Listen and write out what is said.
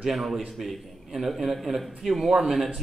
Generally speaking. In a few more minutes,